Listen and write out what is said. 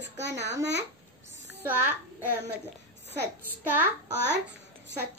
उसका नाम है मतलब स्वच्छता और।